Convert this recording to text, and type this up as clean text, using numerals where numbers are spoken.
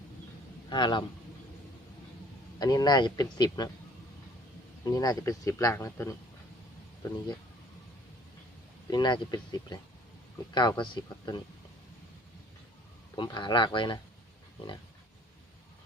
5 ลำ อันนี้น่าจะเป็น10นะ อันนี้น่าจะเป็น10รากนะตัวนี้ ตัวนี้เยอะ ตัวนี้น่าจะเป็น10เลย ไม่9ก็10ครับตัวนี้ ผมผ่ารากไว้นะ นี่นะ